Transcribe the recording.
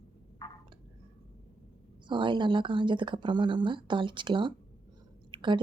So oil நல்லா காஞ்சதுக்கப்புறமா நம்ம தாளிச்சிக்கலாம். கடுகு.